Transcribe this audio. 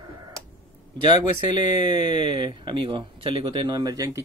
Ya QSL, amigo, Charlie 3 November Yankee.